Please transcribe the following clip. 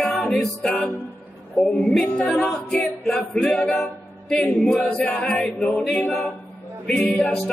Afghanistan. Um Mitternacht geht der Flieger, den muss er heut noch nimmer. Wieder.